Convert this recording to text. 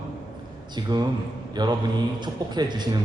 지금 여러분이 축복해 주시는.